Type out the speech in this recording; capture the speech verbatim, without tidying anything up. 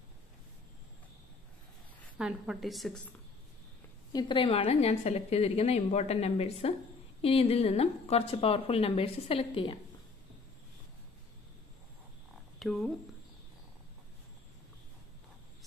and forty six. ഇത്രയുമാണ് ഞാൻ select ചെയ്തിരിക്കുന്ന ഇമ്പോർട്ടൻറ്റ് നമ്പേഴ്സ്. ഇനി ഇതിൽ നിന്നും കുറച്ച് powerful numbers select ചെയ്യാം. Two.